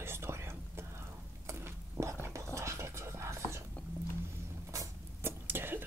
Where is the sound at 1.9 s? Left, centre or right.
Right.